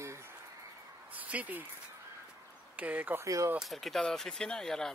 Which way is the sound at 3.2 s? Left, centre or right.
Right.